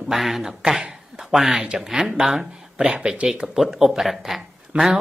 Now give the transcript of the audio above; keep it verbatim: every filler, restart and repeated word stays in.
បានឱកាសថ្វាយចង្ហាន់ដល់ព្រះបច្ចេកពុទ្ធឧបរិទ្ធៈមក។